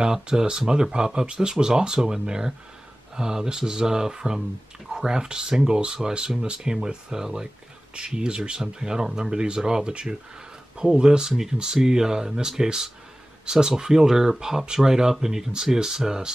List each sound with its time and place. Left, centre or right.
0.0 s speech: centre